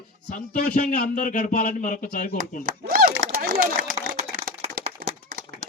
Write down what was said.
సంతోషంగా అందరూ గడపాలని మరొకసారి కోరుకుంటున్నాం.